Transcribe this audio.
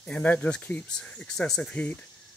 And that just keeps excessive heat.